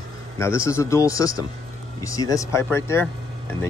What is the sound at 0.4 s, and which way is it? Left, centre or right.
Speech, centre.